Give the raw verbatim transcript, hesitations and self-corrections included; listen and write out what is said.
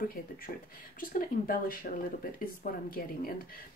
Fabricate the truth. I'm just gonna embellish it a little bit is what I'm getting. And